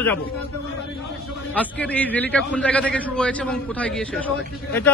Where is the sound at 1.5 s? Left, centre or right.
Centre.